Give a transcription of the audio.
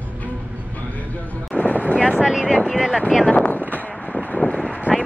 Ya salí de aquí de la tienda. Hay